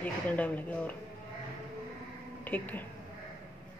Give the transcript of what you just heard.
ये कितना टाइम लगेगा और ठीक है।